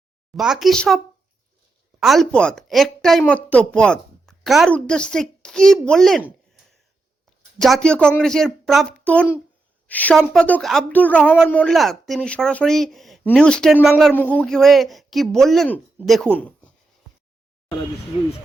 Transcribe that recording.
বাকি সব আলপথ, একটাই মাত্র পথ। কার উদ্দেশ্যে কি বললেন জাতীয় কংগ্রেসের প্রাক্তন সম্পাদক আব্দুল রহমান মোল্লা, তিনি সরাসরি নিউজ 10 বাংলার মুখোমুখি হয়ে কি বললেন দেখুন।